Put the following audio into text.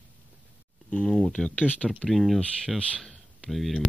Ну вот я тестер принес. Сейчас проверим.